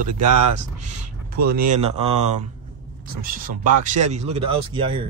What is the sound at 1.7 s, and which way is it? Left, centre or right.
Speech, centre.